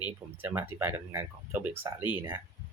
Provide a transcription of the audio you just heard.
นี้ผมจะมาอธิบายการทำงานของเจ้าเบรกสาลี่นะฮะ